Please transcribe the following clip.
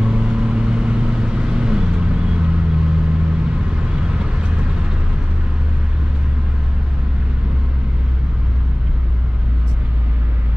(no speech)